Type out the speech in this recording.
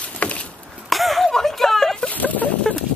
Oh my god!